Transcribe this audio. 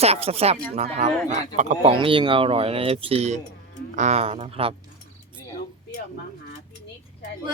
ซ่บแซ่บนะครับปลากระป๋องนี่ยังอร่อยนะ FC นะครับ เปรี้ยวมาหาพี่นิกใช่